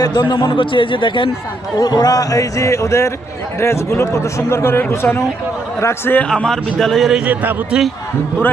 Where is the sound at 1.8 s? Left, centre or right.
Left.